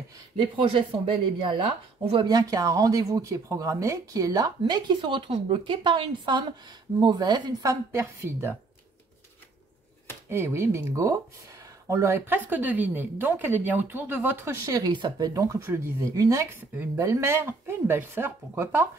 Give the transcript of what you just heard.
Les projets sont bel et bien là. On voit bien qu'il y a un rendez-vous qui est programmé, qui est là, mais qui se retrouve bloqué par une femme mauvaise, une femme perfide. Et oui, bingo. On l'aurait presque deviné. Donc, elle est bien autour de votre chérie. Ça peut être donc, comme je le disais, une ex, une belle-mère, une belle-sœur, pourquoi pas.